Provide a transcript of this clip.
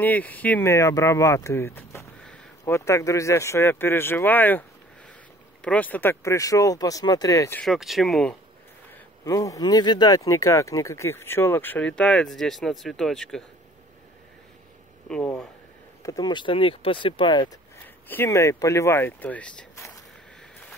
Они их химией обрабатывают. Вот так, друзья, что я переживаю. Просто так пришел посмотреть, что к чему. Ну, не видать никак, никаких пчелок, что летает здесь на цветочках. О, потому что они их посыпают. Химией поливают, то есть.